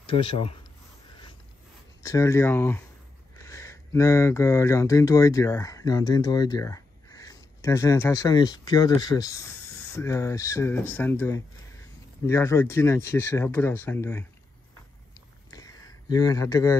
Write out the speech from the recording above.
多少？这2吨多一点儿，2吨多一点儿。但是呢，它上面标的是3吨，你要说鸡呢，其实还不到3吨，因为它这个。